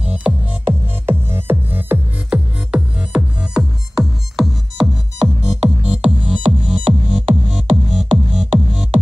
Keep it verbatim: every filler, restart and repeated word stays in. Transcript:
(no speech)